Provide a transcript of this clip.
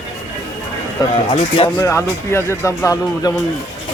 আলু পেঁয়াজ? আলু পেঁয়াজের দাম, আলু যেমন।